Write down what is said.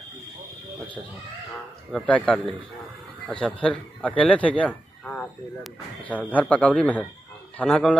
अच्छा, रपटाई काट ली। अच्छा, फिर अकेले थे क्या? हाँ, अकेला। अच्छा, घर पकौड़ी में है। थाना कौन?